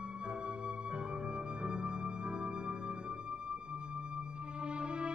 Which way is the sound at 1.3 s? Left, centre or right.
Right.